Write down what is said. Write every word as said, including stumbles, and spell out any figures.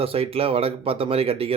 சைட்டில் வடக்கு பார்த்த மாதிரி கட்டிக்கிற.